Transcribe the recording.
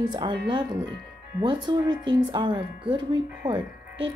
Are lovely, whatsoever things are of good report, if